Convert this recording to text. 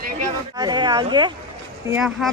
अरे आगे यहाँ।